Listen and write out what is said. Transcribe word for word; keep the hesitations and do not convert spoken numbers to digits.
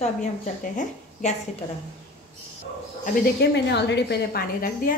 तो अभी हम चलते हैं गैस की तरफ। अभी देखिए मैंने ऑलरेडी पहले पानी रख दिया।